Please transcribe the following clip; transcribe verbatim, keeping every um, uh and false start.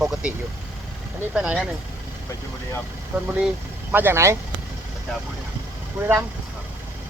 ปกติอยู่ อันนี้ไปไหนกันหนึ่ง ไปชลบุรีครับ ชลบุรี มาจากไหน ประจาบุรี บุรีรัมย์ ครับ